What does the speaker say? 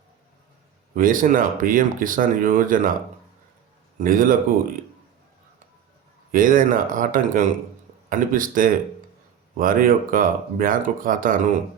వేసిన పిఎం కిసాన్ యోజన నిధులకు ఏదైనా ఆటంకం అనిపిస్తే వారి యొక్క బ్యాంకు ఖాతాను.